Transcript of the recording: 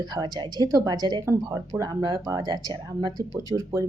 খাওয়া যায়। যেহেতু বাজারে এখন ভরপুর আমড়া পাওয়া যাচ্ছে, আর আমড়াতে প্রচুর পরিমাণে।